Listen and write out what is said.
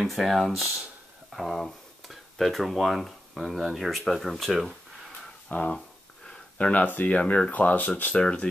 Fans, bedroom one, and then here's bedroom two. They're not the mirrored closets, they're the